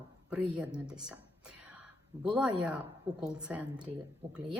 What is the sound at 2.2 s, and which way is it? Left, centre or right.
A woman's voice, centre.